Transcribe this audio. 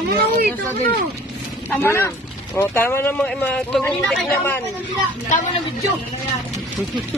Tama na. O, tama na mga tugutik naman. Tama na video.